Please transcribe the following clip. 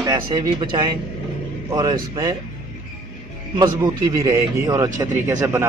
पैसे भी बचाएं और इसमें मजबूती भी रहेगी और अच्छे तरीके से बना।